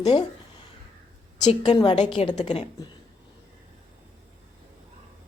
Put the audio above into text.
Chicken வடைக்கு எடுத்துக்கிறேன்.